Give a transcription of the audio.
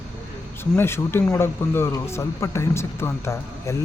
ಸುಮ್ಮನೆ ಶೂಟಿಂಗ್ ನೋಡೋಕೆ ಬಂದವರು ಸ್ವಲ್ಪ ಟೈಮ್ ಸಿಕ್ತು ಅಂತ ಎಲ್ಲ.